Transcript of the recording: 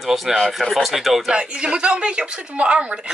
Het was, nou ja, ik ga er vast niet dood aan. Nou, je moet wel een beetje opschieten, mijn arm wordt echt.